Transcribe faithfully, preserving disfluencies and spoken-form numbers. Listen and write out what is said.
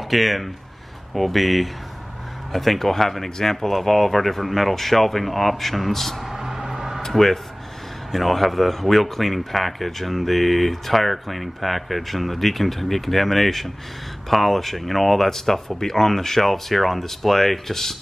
In will be, I think we'll have an example of all of our different metal shelving options with, you know, have the wheel cleaning package and the tire cleaning package and the decont- decontamination, polishing, you know, all that stuff will be on the shelves here on display, just.